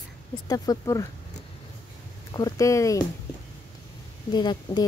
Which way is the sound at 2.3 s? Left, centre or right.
Centre.